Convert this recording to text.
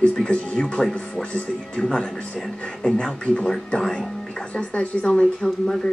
Is because you played with forces that you do not understand, and now people are dying because... Just that she's only killed muggers.